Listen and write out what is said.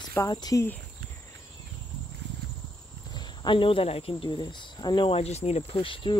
Spotee. I know that I can do this. I know I just need to push through.